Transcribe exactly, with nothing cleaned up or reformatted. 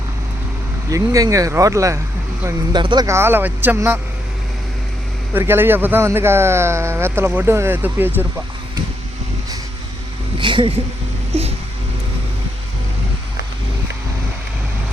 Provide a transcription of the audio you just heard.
எங்கெங்க ரோட்டில் இப்போ இந்த இடத்துல காலை வச்சோம்னா ஒரு கிழவி அப்போ தான் வந்து க வெத்தலை போட்டு துப்பி வச்சுருப்பாள்.